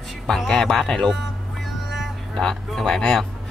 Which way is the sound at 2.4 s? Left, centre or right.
Centre.